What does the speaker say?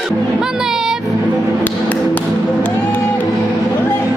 Maith.